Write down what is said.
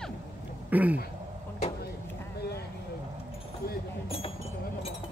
คนเกาหลีค่ะ